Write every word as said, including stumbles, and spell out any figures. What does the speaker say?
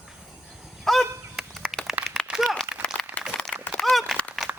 Up! Up! Up!